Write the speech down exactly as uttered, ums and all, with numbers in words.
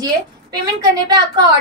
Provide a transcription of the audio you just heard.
Payment करने पे आपका।